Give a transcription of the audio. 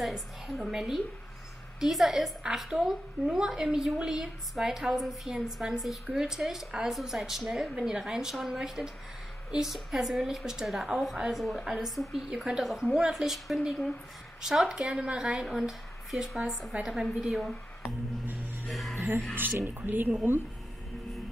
Ist Hello Melli. Dieser ist, Achtung, nur im Juli 2024 gültig, also seid schnell, wenn ihr da reinschauen möchtet. Ich persönlich bestelle da auch, also alles supi. Ihr könnt das auch monatlich kündigen. Schaut gerne mal rein und viel Spaß weiter beim Video. Hier stehen die Kollegen rum.